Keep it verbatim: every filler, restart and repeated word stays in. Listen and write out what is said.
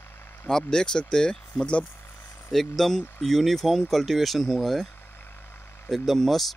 आप देख सकते हैं, मतलब एकदम यूनिफॉर्म कल्टीवेशन हुआ है, एकदम मस्त।